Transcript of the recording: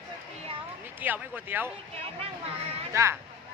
มีเกี๊ยว มีก๋วยเตี๋ยว มีแกงนางหวาน จ้า